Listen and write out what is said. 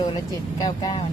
ลละ799